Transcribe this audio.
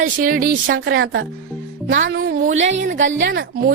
ಶಿರ್ಡಿ ಶಂಕರ ಅಂತ. ನಾನು ಮೂಲೆಯಿನ ಗಲ್ಯಾನ.